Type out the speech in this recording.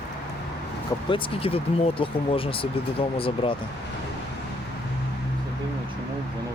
Капець, скільки тут мотлоху можна собі додому забрати. Це дивно, чому воно.